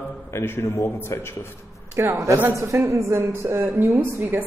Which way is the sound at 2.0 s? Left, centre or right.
Right.